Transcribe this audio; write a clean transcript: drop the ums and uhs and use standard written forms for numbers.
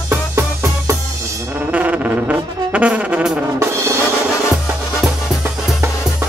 (no speech)